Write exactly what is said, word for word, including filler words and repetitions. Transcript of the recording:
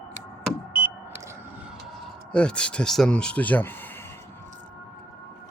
Evet, Tesla'nın üstü cam.